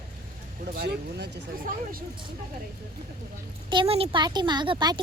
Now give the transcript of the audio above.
पुढं भारी उन्हाचे सगळे. ते म्हणे पाठी माग पाठी.